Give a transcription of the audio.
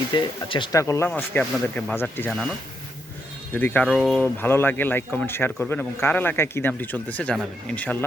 চেষ্টা করলাম আজকে আপনাদেরকে বাজারটি জানানোর। যদি কারো ভালো লাগে like comment share করবেন এবং কার এলাকায় কী দামটি চলতেছে জানাবেন ইনশাল্লাহ।